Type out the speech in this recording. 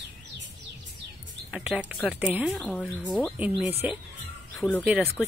Attract करते हैं और वो इनमें से फूलों के रस को।